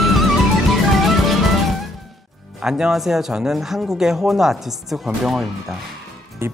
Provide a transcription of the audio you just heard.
안녕하세요. 저는 한국의 호너 아티스트 권병호입니다.